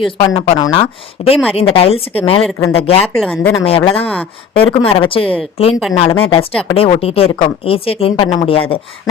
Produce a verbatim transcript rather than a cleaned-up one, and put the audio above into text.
Use பண்ண போறோம்னா, இதே மாதிரி இந்த டைல்ஸுக்கு மேலே இருக்கிற இந்த கேப்பில் வந்து நம்ம எவ்வளோதான் பெருக்குமாரை வச்சு க்ளீன் பண்ணாலுமே டஸ்ட் அப்படியே ஒட்டிகிட்டே இருக்கும். ஈஸியாக க்ளீன் பண்ண முடியாது.